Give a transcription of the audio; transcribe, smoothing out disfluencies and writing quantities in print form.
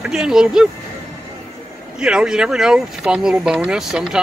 Again, a little bloop. You know, you never know. Fun little bonus. Sometimes.